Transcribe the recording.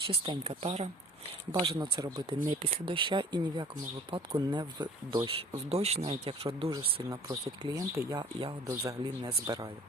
Чистенька тара. Бажано це робити не після доща і ні в якому випадку не в дощ. В дощ, навіть якщо дуже сильно просять клієнти, я ягоду взагалі не збираю.